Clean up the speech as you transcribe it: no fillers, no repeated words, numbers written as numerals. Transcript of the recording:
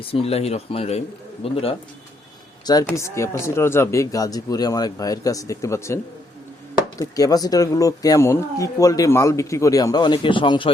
বিসমিল্লাহির রহমানির রহিম। বন্ধুরা, 4 পিস ক্যাপাসিটর যাবে গাজীপুরে আমার এক ভাইয়ের কাছে, দেখতে পাচ্ছেন। তো ক্যাপাসিটরগুলো কেমন, কি কোয়ালিটির মাল বিক্রি করি আমরা, অনেকে সংশয়।